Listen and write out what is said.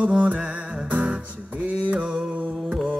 Bonnet,